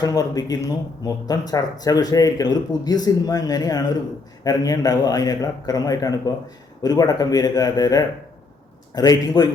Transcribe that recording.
വർദ്ധിക്കുന്നു. മൊത്തം ചർച്ച വിഷയമായിരിക്കണം. ഒരു പുതിയ സിനിമ എങ്ങനെയാണ് ഒരു ഇറങ്ങിയുണ്ടാവുക, അതിനേക്കാൾ അക്രമമായിട്ടാണ് ഇപ്പോൾ ഒരു വടക്കൻ വീരഗാഥയുടെ റേറ്റിംഗ് പോയി.